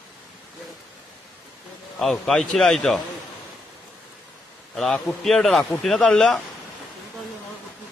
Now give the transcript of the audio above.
ഓ കഴിച്ചിലായിട്ടോ. എടാ കുട്ടിയെടാ, കുട്ടീനെ തള്ളുക.